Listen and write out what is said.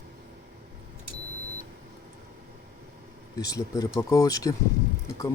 Після перепаковочки.